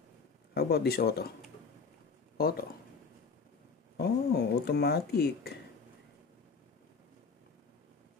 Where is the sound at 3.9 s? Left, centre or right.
Left.